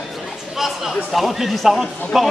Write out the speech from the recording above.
Ça rentre, Mehdi, ça rentre. Encore.